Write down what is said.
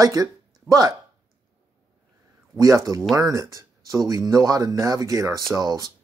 Like it, but we have to learn it so that we know how to navigate ourselves.